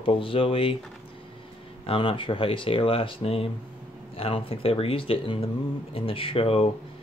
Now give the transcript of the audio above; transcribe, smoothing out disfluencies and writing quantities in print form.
Zoe. I'm not sure how you say her last name. I don't think they ever used it in the show.